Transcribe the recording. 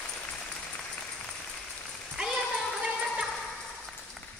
ありがとうございました。